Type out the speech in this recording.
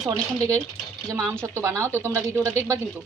অনেকক্ষণ থেকেই যে মা আমসত্ত্ব বানাও, তো তোমরা ভিডিওটা দেখবা কিন্তু।